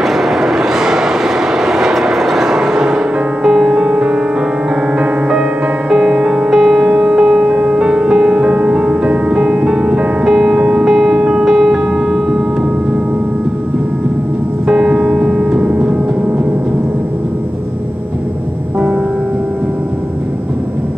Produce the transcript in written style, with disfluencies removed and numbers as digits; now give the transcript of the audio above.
(no speech)